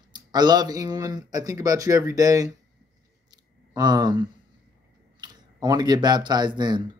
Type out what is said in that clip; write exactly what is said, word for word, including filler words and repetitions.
I love England. I think about you every day. Um, I want to get baptized in.